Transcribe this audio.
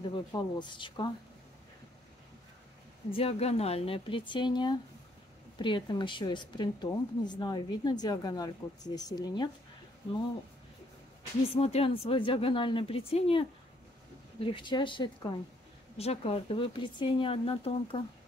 Полосочка. Диагональное плетение. При этом еще и с принтом. Не знаю, видно диагональку здесь или нет. Но, несмотря на свое диагональное плетение, легчайшая ткань. Жаккардовое плетение однотонка.